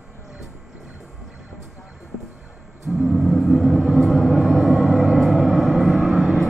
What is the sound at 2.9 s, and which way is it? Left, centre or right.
Music, centre.